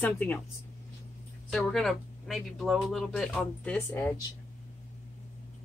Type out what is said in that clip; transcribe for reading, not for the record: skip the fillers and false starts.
Something else. So we're going to maybe blow a little bit on this edge.